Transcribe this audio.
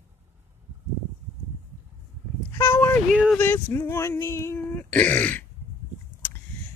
How are you this morning?